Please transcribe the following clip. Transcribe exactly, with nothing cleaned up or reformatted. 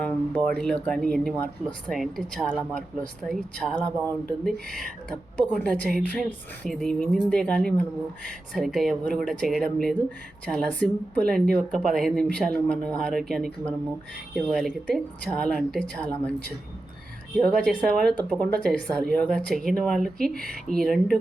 బాడీలో కానీ ఎన్ని మార్పులు వస్తాయంటే చాలా మార్పులు వస్తాయి. చాలా బాగుంటుంది. తప్పకుండా చేయండి ఫ్రెండ్స్. ఇది వినిందే కానీ మనము సరిగ్గా ఎవరు కూడా చేయడం లేదు. చాలా సింపుల్ అండి. ఒక్క పదిహేను నిమిషాలు మన ఆరోగ్యానికి మనము ఇవ్వగలిగితే చాలా అంటే చాలా మంచిది. యోగా చేసేవాళ్ళు తప్పకుండా చేస్తారు. యోగా చేయని వాళ్ళకి ఈ రెండు.